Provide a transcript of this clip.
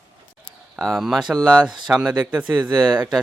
মাশাল্লাহ, সামনে দেখতেছি যে একটা।